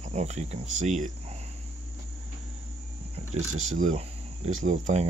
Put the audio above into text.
I don't know if you can see it. Just this little thing.